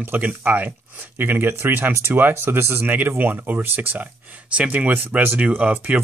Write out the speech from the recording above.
And plug in I. You're going to get 3 times 2i, so this is negative 1 over 6i. Same thing with residue of p over